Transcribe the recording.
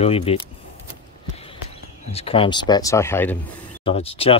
Really bit. Those chrome spats, I hate them. So it's just